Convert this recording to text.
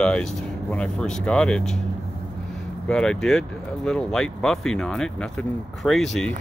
When I first got it, but I did a little light buffing on it, nothing crazy.